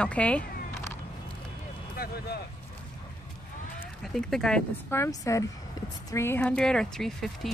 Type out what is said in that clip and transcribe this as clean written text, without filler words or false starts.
Okay? I think the guy at this farm said it's 300 or 350